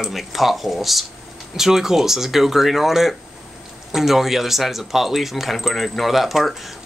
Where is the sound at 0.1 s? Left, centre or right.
Centre.